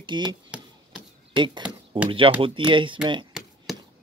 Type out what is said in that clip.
की एक ऊर्जा होती है इसमें।